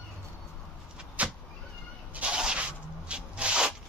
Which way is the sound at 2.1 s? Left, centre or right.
Centre.